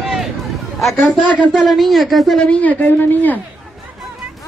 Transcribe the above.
Acá está la niña, acá está la niña, acá hay una niña.